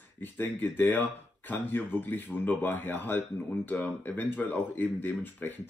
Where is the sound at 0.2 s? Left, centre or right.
Left.